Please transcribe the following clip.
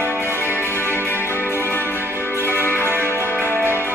(no speech)